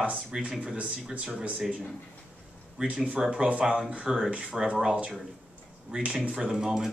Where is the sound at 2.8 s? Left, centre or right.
Right.